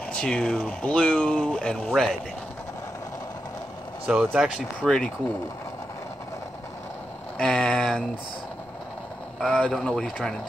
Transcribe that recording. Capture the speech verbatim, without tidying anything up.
to blue and red. So it's actually pretty cool. And I don't know what he's trying to